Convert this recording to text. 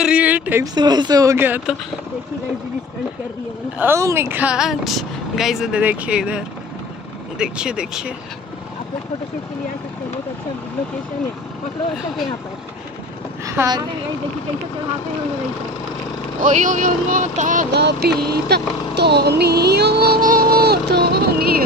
Real type से वैसे हो गया था। देखिए गाइस दीदी स्टंट कर रही है। ओह my God guys, इधर देखिए, इधर देखिए देखिए। आप लोग फोटोशूट के लिए आ सकते हैं, बहुत अच्छा लोकेशन है। पकड़ो अच्छा से यहाँ पर। हाँ गाइस देखिए कैसे चढ़ाते हैं हम लोग। ओयो यो माता दा पिता तोमियो तोमियो।